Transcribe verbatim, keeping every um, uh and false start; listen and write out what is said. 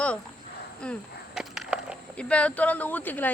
ம் இப்போ திறந்து ஊற்றிக்கலாம்.